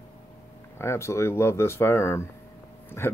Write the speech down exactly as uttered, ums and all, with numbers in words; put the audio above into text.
I absolutely love this firearm.